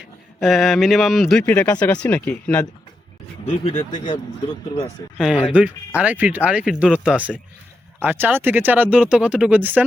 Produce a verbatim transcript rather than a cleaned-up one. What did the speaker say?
Minimum দুই ফিটের কাছাকাছি নাকি না? দুই ফিটের থেকে দূরত্ব আছে। হ্যাঁ, দুই আড়াই ফিট, আড়াই ফিট দূরত্ব আছে। আর চারা থেকে চারার দূরত্ব কতটুকু দিচ্ছেন?